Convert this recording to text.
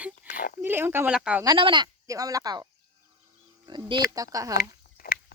Dili man ka malakaw. Nga naman na, di man malakaw. Di taka ha.